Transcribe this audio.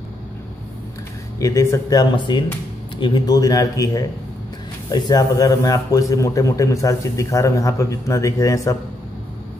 ये देख सकते हैं आप मशीन, ये भी 2 दिनार की है। ऐसे आप अगर मैं आपको इसे मोटे मोटे मिसाल चीज़ दिखा रहा हूँ, यहाँ पर जितना देख रहे हैं सब।